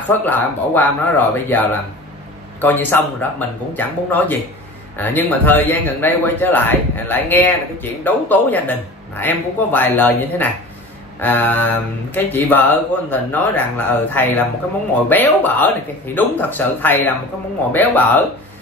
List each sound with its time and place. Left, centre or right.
0.1 s a man's voice: centre